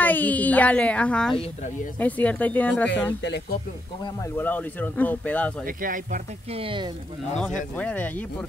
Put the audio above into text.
Y ya le, ajá. Ahí es travieso. Es cierto, ahí tienen razón. El telescopio, ¿cómo se llama? El volado lo hicieron todo pedazo ahí. Es que hay partes que no se puede allí porque.